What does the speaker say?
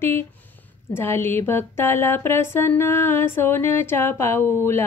झाली भक्ताला प्रसन्न सोन्याच्या पाऊला.